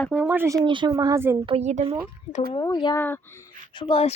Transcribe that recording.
Так, ми, може, сьогодні ще в магазин поїдемо, тому я шукала.